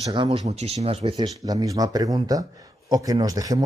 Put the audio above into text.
Hagamos muchísimas veces la misma pregunta o que nos dejemos.